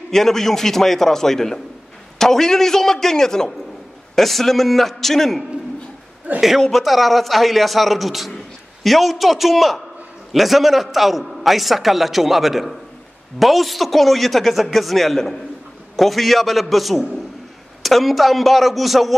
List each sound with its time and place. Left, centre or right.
0.1 s a man's voice: centre
6.3 s a man's voice: right
6.6 s a man's voice: centre